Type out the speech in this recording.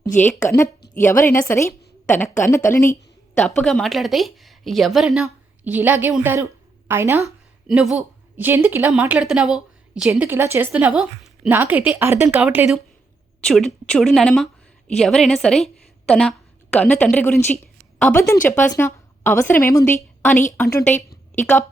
ఏ కన్న ఎవరైనా సరే తన కన్న తల్లిని తప్పుగా మాట్లాడితే ఎవరన్నా ఇలాగే ఉంటారు. అయినా నువ్వు ఎందుకు ఇలా మాట్లాడుతున్నావో, ఎందుకు ఇలా చేస్తున్నావో నాకైతే అర్థం కావట్లేదు. చూడు చూడు నానమ్మ, ఎవరైనా సరే తన కన్న తండ్రి గురించి అబద్ధం చెప్పాల్సిన అవసరమేముంది అని అంటుంటే ఇక.